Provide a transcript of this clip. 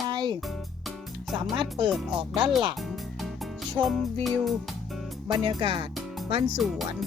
สามารถเปิดออกด้านหลัง ชมวิว บรรยากาศบ้านสวน